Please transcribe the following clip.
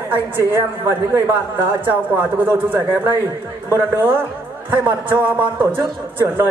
Anh chị em và những người bạn đã trao quà cho cô dâu chú rể ngày hôm nay. Một lần nữa, thay mặt cho ban tổ chức chuyển lời.